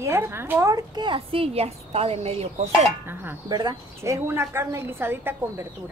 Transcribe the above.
Porque así ya está de medio cocer, ¿verdad? Sí. Es una carne guisadita con verdura.